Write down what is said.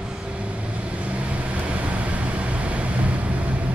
(no speech)